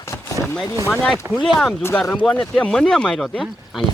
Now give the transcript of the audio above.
મારી માને આ ખુલે આમ જુગાર રમવો અને તે મને માર્યો તે અહીંયા.